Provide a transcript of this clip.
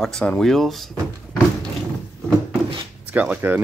Box on wheels. It's got like an